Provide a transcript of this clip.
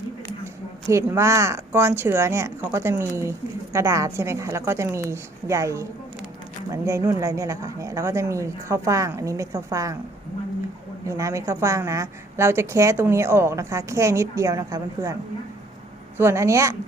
เห็นว่าก้อนเชื้อเนี่ยเขาก็จะมีกระดาษใช่ไหมคะแล้วก็จะมีใย เหมือนใยนุ่นอะไรเนี่ยแหละค่ะเนี่ยแล้วก็จะมีข้าวฟ่าง อันนี้เม็ดข้าวฟ่าง นี่นะเม็ดข้าวฟ่างนะ เราจะแคะตรงนี้ออกนะคะ แค่นิดเดียวนะคะเพื่อนๆ ส่วนอันเนี้ย